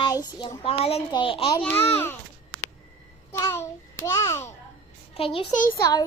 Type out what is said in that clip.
Guys, yung pangalan kay Ellie. Can you say sorry?